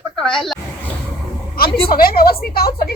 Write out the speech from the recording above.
कळायला आम्ही सगळे व्यवस्थित आहोत, सगळे.